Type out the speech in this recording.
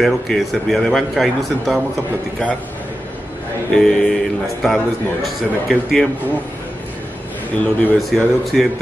Que servía de banca, y nos sentábamos a platicar en las tardes, noches. En aquel tiempo, en la Universidad de Occidente.